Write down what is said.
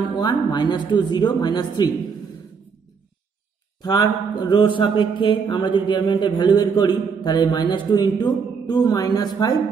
1 -2 0 -3। Third রোর সাপেক্ষে আমরা যদি ডিটারমিনেন্টের ভ্যালু বের করি, তাহলে -2 into 2 -5।